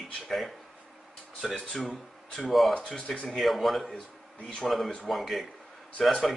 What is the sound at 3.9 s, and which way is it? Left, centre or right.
Speech, left.